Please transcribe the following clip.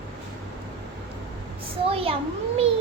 So yummy.